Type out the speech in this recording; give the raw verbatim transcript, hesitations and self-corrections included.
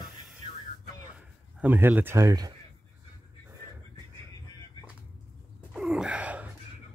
I'm hella tired.